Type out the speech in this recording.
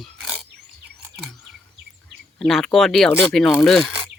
ขนาดกอเดียวเด้อพี่น้องเด้อ